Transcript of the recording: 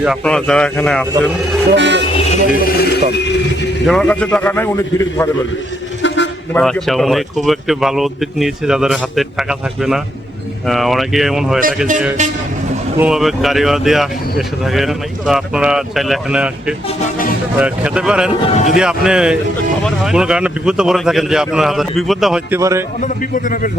আপনারা যারা এখানে আছেন, প্রতিষ্ঠান, যার কাছে টাকা নাই উনি ফিরে খাতে পারবে। আচ্ছা, উনি খুব একটা ভালো উদ্যোগ নিয়েছে যাদের হাতে টাকা থাকবে না। অনেকে এমন হয়ে থাকে যে কোনোভাবে গাড়ি ভাড়া দিয়ে এসে থাকেন, তো আপনারা চাইলে এখানে আসে খেতে পারেন। যদি আপনি কোনো কারণে বিপদে পড়ে থাকেন যে আপনার হাতে বিপদ হতে পারে। বিপদে না, বেশ।